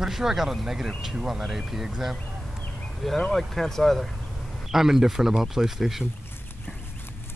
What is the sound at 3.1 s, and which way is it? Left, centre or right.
Speech, centre.